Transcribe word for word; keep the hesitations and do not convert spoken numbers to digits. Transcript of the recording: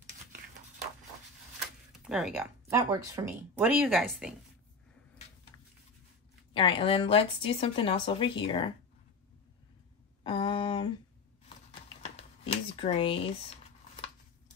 There we go. That works for me. What do you guys think? All right, and then let's do something else over here. Um, these grays.